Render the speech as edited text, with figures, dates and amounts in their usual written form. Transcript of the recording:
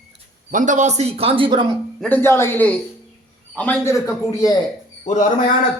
வந்தவாசி காஞ்சிபுரம் நெடுஞ்சாலையிலே அமைந்திருக்கக்கூடிய ஒரு அருமையான